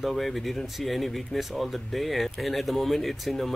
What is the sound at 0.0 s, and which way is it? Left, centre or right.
Speech, centre.